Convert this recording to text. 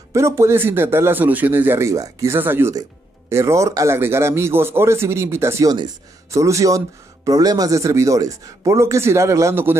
Pero puedes intentar las soluciones de arriba, quizás ayude. Error al agregar amigos o recibir invitaciones. Solución: problemas de servidores, por lo que se irá arreglando con